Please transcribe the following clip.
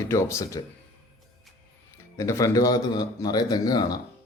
Offset. ഇതിന്റെ front ഭാഗത്ത് നിറയെ തെങ്ങ് കാണാം.